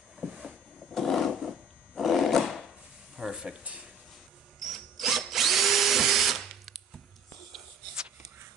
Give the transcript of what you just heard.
Perfect.